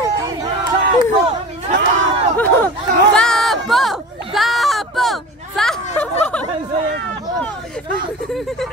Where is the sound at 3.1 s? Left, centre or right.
Centre.